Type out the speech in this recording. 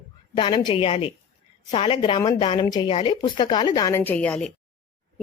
దానం చెయ్యాలి. సాలగ్రామం దానం చెయ్యాలి. పుస్తకాలు దానం చెయ్యాలి.